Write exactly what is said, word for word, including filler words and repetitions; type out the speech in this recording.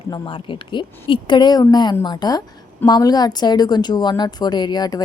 మార్కెట్కి. ఇక్కడే ఉన్నాయన్నమాట. మామూలుగా అటు సైడ్ కొంచెం one not four area అటు.